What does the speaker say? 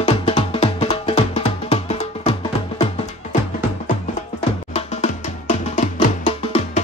(no speech)